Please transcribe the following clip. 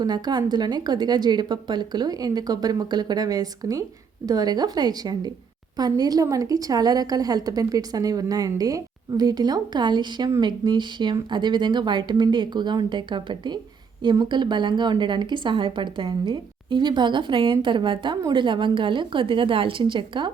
అందులోనే కొద్దిగా జీడిపప్పు పలుకులు, ఎండు కొబ్బరి ముక్కలు కూడా వేసుకుని దోరగా ఫ్రై చేయండి. పన్నీర్లో మనకి చాలా రకాల హెల్త్ బెనిఫిట్స్ అనేవి ఉన్నాయండి. వీటిలో కాల్షియం, మెగ్నీషియం, అదేవిధంగా వైటమిన్ డి ఎక్కువగా ఉంటాయి కాబట్టి ఎముకలు బలంగా ఉండడానికి సహాయపడతాయండి. ఇవి బాగా ఫ్రై అయిన తర్వాత 3 లవంగాలు, కొద్దిగా దాల్చిన చెక్క,